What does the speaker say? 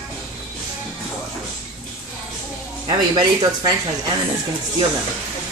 Emma, you better eat those french fries. Elena's gonna steal them.